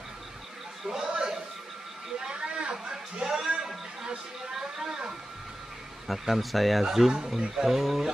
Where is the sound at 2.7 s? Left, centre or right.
Right.